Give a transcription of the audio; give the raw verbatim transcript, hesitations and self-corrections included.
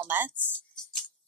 Mets.